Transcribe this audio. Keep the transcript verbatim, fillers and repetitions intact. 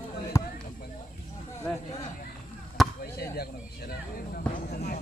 Hindi ako nagbichara.